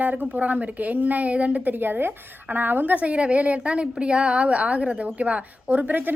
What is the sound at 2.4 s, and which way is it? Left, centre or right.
Speech, right.